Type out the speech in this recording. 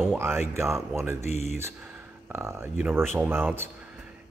I got one of these universal mounts.